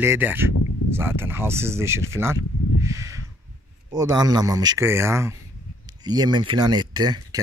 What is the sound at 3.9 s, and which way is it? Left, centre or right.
Speech, centre.